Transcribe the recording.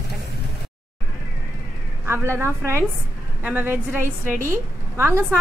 அவ்வளோதான் ஃப்ரெண்ட்ஸ், நம்ம veg rice ready. வாங்க.